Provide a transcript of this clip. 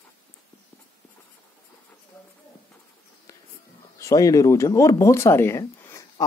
Soil erosion और बहुत सारे हैं।